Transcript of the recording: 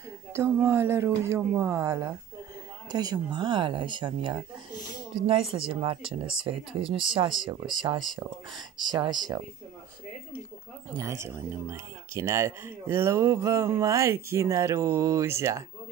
To mala ruža, mala. To je mala sam ja. Najslađe mače na svetu. Jedno šašavo, šašavo, šašavo. Ja sam ona majkina, ljubav majkina ruža.